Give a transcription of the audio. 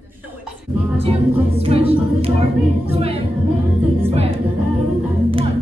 2, switch, 4, swim, swim. 1.